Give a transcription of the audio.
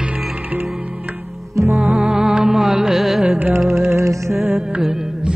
මා මල දවසක.